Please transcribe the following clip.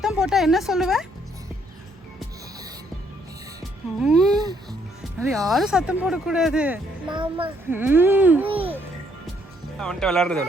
சத்தம் போட்டா என்ன சொல்லுவேன்? அது யாரும் சத்தம் போடக்கூடாது. மாமா. அவன்கிட்ட விளையாடுறது.